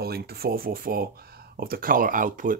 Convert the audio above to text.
To 444 of the color output.